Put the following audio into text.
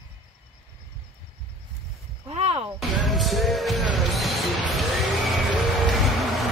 Wow.